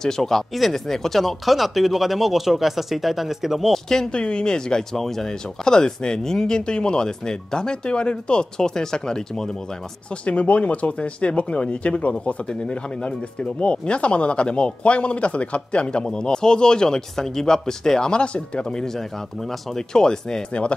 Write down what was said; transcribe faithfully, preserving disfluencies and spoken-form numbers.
でしょうか。以前ですね、こちらの買うなという動画でもご紹介させていただいたんですけども、危険というイメージが一番多いんじゃないでしょうか。ただですね、人間というものはですね、ダメと言われると挑戦したくなる生き物でもございます。そして無謀にも挑戦して、僕のように池袋の交差点で寝る羽目になるんですけども、皆様の中でも怖いもの見たさで買ってはみたものの、想像以上のきつさにギブアップして余らしてるって方もいるんじゃないかなと思いましたので、今日はですね、私